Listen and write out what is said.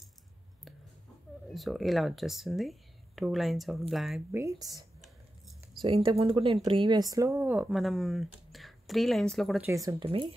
So ఇలా వచ్చేస్తుంది 2 lines of black beads. So ఇంతకుముందు కూడా నేను ప్రీవియస్లో మనం 3 లైన్స్లో కూడా చేసి ఉంటుంది.